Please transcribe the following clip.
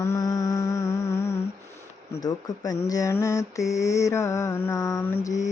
نام، دکھ بھنجن تیرا نام جی۔